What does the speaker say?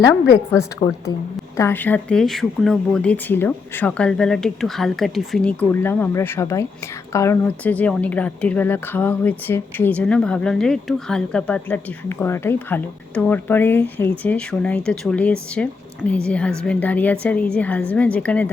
Breakfast করতে। তার সাথে শুকনো বোঁদে ছিল। সকালবেলাটা একটু হালকা টিফিনই করলাম আমরা সবাই, কারণ হচ্ছে যে অনেক রাত্রির বেলা খাওয়া হয়েছে, সেই জন্য ভাবলাম যে একটু হালকা পাতলা টিফিন করাটাই ভালো। তো ওর পরে এই যে সোনাই তো চলে এসছে, এই যে হাজব্যান্ড দাঁড়িয়ে আছে, আর এই যে হাজব্যান্ড যেখানে।